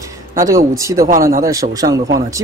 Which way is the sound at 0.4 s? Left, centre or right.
Centre.